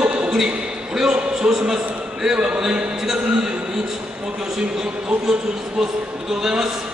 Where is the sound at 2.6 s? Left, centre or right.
Centre.